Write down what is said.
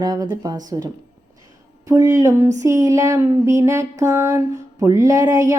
ஆறாவது பாசுரம். புல்லும் சிலம்பினகான் புல்லரையான்.